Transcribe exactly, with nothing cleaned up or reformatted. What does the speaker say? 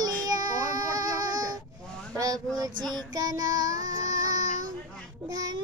लिया प्रभु जी का नाम। धन।